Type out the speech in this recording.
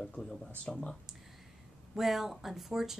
Glioblastoma? Well, unfortunately,